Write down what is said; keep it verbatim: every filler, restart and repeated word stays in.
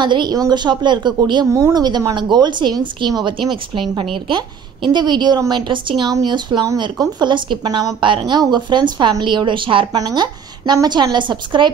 மாதிரி இவங்க ஷாப்பில் இருக்கக்கூடிய மூணு விதமான கோல்ட் சேவிங் ஸ்கீமை பற்றியும் எக்ஸ்பிளைன் பண்ணியிருக்கேன். இந்த வீடியோ ரொம்ப இன்ட்ரெஸ்டிங்காகவும் யூஸ்ஃபுல்லாகவும் இருக்கும். ஃபுல்லாக ஸ்கிப் பண்ணாமல் பாருங்கள். உங்கள் ஃப்ரெண்ட்ஸ் ஃபேமிலியோட ஷேர் பண்ணுங்கள். நம்ம சேனலை சப்ஸ்கிரைப்.